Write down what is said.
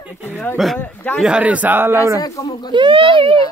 Y arrizada, Laura. Ya sé cómo contentarla.